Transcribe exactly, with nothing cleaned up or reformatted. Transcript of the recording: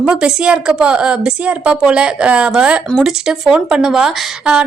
ரொம்ப பிஸியாக இருக்கப்பா, பிஸியாக இருப்பா போல, அவ முடிச்சுட்டு ஃபோன் பண்ணுவா.